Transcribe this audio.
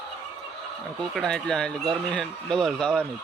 કુકડા એટલે ગરમી ડબલ થવાની.